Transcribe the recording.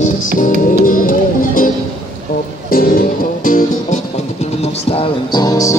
Sexy lady. Op, op, op, Gangnam Style and.